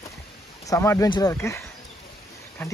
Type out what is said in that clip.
செம அட்வென்ச்சராக இருக்குது.